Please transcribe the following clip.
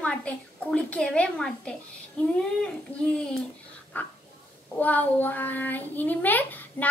மாட்டேன், குளிக்கவே மாட்டேன். இனிமேல்.